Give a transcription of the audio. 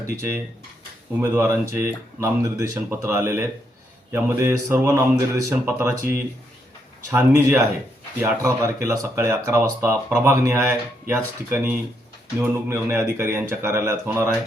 साठीचे उमेदवारांचे नामनिर्देशन पत्र आलेले आहेत. यामध्ये सर्व नामनिर्देशन पत्राची छाननी जी आहे ती 18 तारखेला सकाळी 11 वाजता प्रभागनिहाय याच ठिकाणी निवडणूक निर्णय अधिकारी यांच्या कार्यालयात होणार आहे.